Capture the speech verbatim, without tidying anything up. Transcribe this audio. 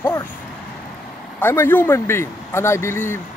Course. I'm a human being and I believe.